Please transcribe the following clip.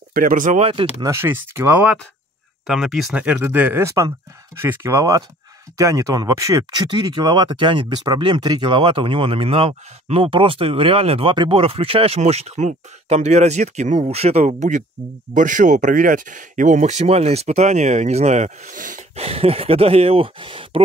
Преобразователь на 6 киловатт. Там написано RDD Espan, 6 киловатт. Тянет он вообще 4 киловатта, тянет без проблем, 3 киловатта у него номинал. Ну, просто реально два прибора включаешь мощных, ну, там две розетки, ну, уж это будет Борщево проверять его максимальное испытание, не знаю, когда я его просто